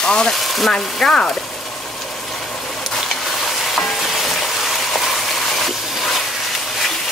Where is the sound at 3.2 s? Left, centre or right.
Centre.